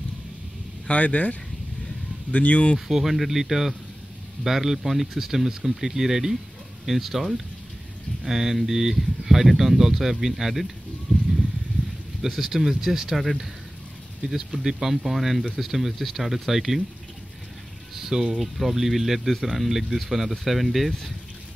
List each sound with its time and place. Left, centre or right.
0.8 s speech: left
2.3 s speech: left
2.9 s speech: centre
12.2 s speech: centre
14.2 s speech: centre
15.0 s speech: centre
17.9 s boiling: centre
18.3 s speech: centre